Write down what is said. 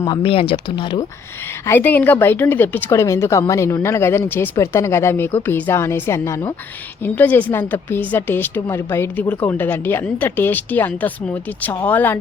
Mummy అని చెప్తున్నారు. అయితే ఇంకా బయట నుండి తెప్పించుకోవడం ఎందుకు అమ్మ, నేను ఉన్నాను కదా, నేను చేసి పెడతాను కదా మీకు పిజ్జా అనేసి అన్నాను. ఇంట్లో చేసినంత పిజ్జా టేస్ట్ మరి బయటది కూడా ఉండదండి. అంత టేస్టీ, అంత స్మూతీ, చాలా.